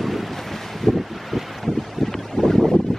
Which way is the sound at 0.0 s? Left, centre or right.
Centre.